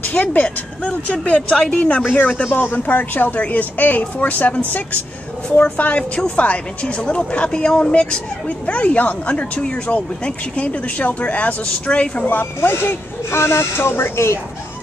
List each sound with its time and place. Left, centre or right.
0.0 s a woman's voice: left
12.5 s speech: left